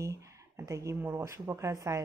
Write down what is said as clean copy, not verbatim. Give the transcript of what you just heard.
ꯑꯗꯒꯤ ꯃꯣꯔꯣꯛ ꯑꯁꯨꯕ ꯈꯔ ꯆꯥꯏ꯫